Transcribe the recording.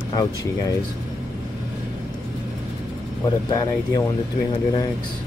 Ouchie, guys. What a bad idea on the 300X.